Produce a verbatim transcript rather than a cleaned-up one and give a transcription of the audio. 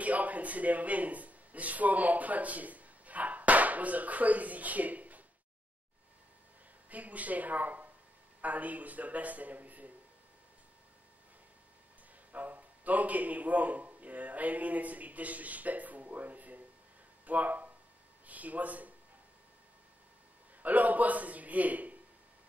Get up into them rings, just throw my punches. Ha, was a crazy kid. People say how Ali was the best and everything. Now, don't get me wrong, yeah, I ain't meaning to be disrespectful or anything, but he wasn't. A lot of boxers you hear,